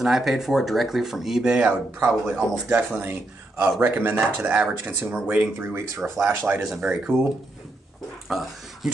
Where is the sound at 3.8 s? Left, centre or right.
Right.